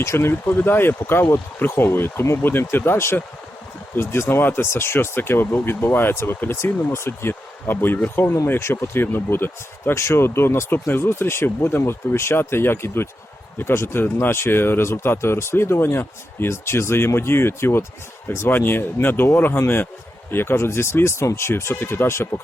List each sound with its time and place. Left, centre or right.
0.0 s speech: left